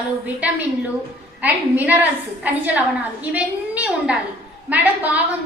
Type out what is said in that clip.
విటమిన్లు and minerals, ఖనిజ లవణాలు ఇవన్నీ ఉండాలి. మేడం బాగుంది.